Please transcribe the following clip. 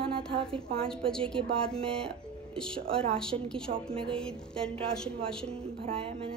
जाना था। फिर 5 बजे के बाद मैं राशन की शॉप में गई, then ration वाशन भराया मैंने।